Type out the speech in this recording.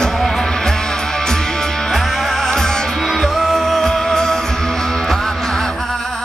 同じ太陽また。